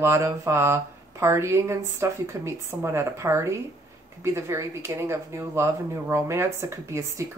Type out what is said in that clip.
A lot of partying and stuff. You could meet someone at a party. It could be the very beginning of new love and new romance. It could be a secret.